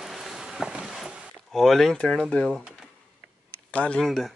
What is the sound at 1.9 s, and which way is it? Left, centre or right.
Speech, left.